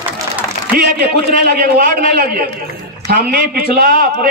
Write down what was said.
की है कि कुछ नहीं लगे, वार्ड नहीं लगे। हमनी पिछला।